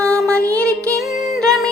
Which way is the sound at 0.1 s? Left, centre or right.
Centre.